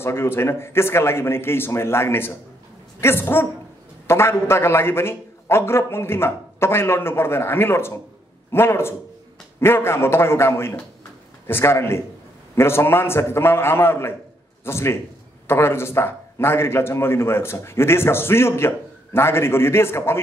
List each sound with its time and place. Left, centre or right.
0.0 s a man's voice: left